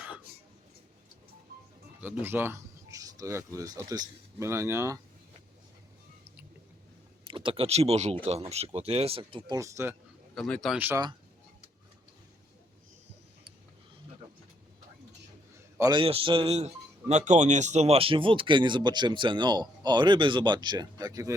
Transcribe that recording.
Taka duża, to jak to jest? A to jest melenia. A taka Tchibo żółta na przykład jest, jak tu w Polsce, taka najtańsza. Ale jeszcze na koniec to właśnie wódkę nie zobaczyłem ceny. O, ryby zobaczcie, jakie to